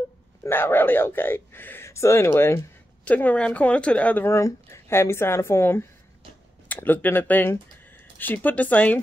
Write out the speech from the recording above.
Not really okay. So anyway, took me around the corner to the other room, had me sign a form, looked in the thing. She put the same